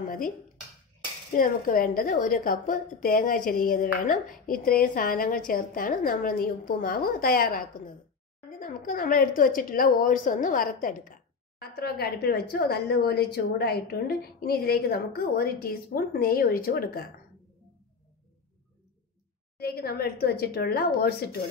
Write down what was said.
മതി. ഇനി നമുക്ക് വേണ്ടത് 1 കപ്പ് തേങ്ങ ചിരകിയത് വേണം. ഇത്രയും സാധനങ്ങൾ ചേർത്താണ് നമ്മൾ ഈ ഉപ്പുമാവ് തയ്യാറാക്കുന്നത്. ആദ്യം നമുക്ക് നമ്മൾ എടുത്തു വച്ചിട്ടുള്ള ഓട്സ് ഒന്ന് വറുത്തെടുക്കാം. പാത്രമൊക്കെ അടുപ്പിൽ വെച്ചു നല്ലപോലെ ചൂടായിട്ടുണ്ട്. ഇനി ഇതിലേക്ക് നമുക്ക് 1 ടീസ്പൂൺ നെയ്യ് ഒഴിച്ചു കൊടുക്കാം. ഇതിലേക്ക് നമ്മൾ എടുത്തു വച്ചിട്ടുള്ള ഓട്സ് ഇട്ട് കൊടുക്കാം.